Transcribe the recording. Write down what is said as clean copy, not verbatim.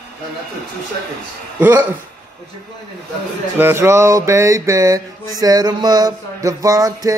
Man, that took 2 seconds. Let's roll, baby. Set him up. Devontae.